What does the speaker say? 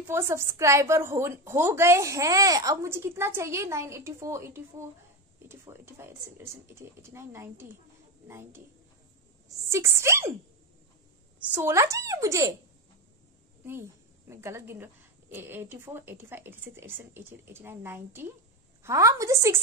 4 subscriber हो गए हैं। अब मुझे कितना चाहिए? 984, 84, 84, 85, 86, 87, 88, 89, 90, 90, 16, 16 चाहिए मुझे। नहीं, मैं गलत गिन रहा हूँ। 84, 85, 86, 87, 88, 89, 90। हाँ, मुझे 6।